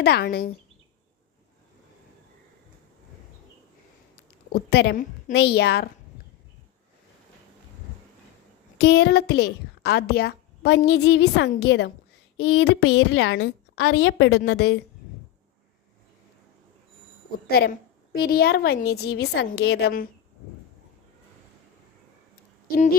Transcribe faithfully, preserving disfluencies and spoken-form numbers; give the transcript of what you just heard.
ഏതാണ്? ഉത്തരം നെയ്യാർ. കേരളത്തിലെ ആദ്യ വന്യജീവി സങ്കേതം ഏത് പേരിലാണ് അറിയപ്പെടുന്നത്? ഉത്തരം പെരിയാർ വന്യജീവി സങ്കേതം. ഇന്ത്യ.